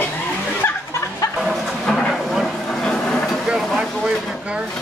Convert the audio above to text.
You got a microwave in your car?